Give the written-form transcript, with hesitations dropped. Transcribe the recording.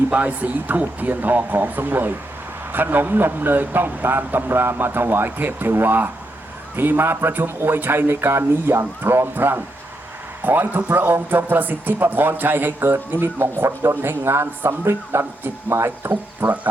บายสีธูปเทียนทองของสังเวย ขนมนมเนยต้องตามตำรามาถวายเทพเทวา ที่มาประชุมอวยชัยในการนี้อย่างพร้อมพรั่ง ขอให้ทุกพระองค์จงประสิทธิประพรชัยให้เกิดนิมิตมงคลดลให้งานสำเร็จดังจิตหมายทุกประการ